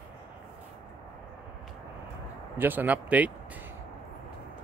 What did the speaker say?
Just an update.